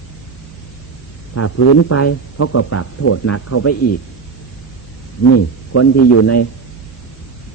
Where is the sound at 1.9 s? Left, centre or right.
Left.